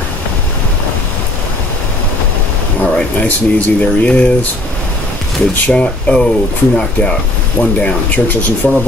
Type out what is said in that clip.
All right, nice and easy. There he is. Good shot. Oh, crew knocked out. One down. Churchill's in front of